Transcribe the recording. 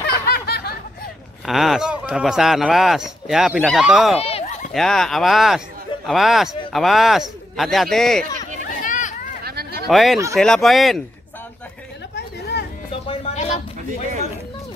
As, terobosan, awas. Ya, pindah satu. Ya, awas. Awas, awas. Hati-hati. Poin, Dela poin.